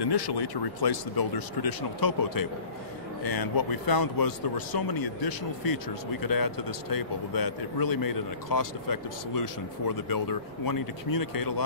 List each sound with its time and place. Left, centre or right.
0.0 s a man's voice: left